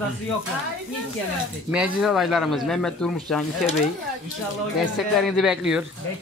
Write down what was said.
Yok yani. İlk gelen seçim. Meclis adaylarımız Mehmet Durmuşcan, İlker Bey desteklerinizi bekliyor.